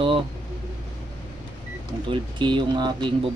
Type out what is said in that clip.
Kung 12K yung aking.